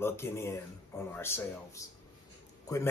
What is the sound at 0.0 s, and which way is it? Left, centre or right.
Speech, centre.